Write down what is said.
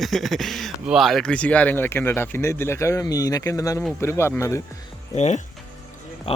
വാഴ കൃഷി കാര്യങ്ങളൊക്കെ ഉണ്ട് കേട്ടോ. പിന്നെ ഇതിലൊക്കെ മീനൊക്കെ ഉണ്ടെന്നാണ് മൂപ്പര് പറഞ്ഞത്.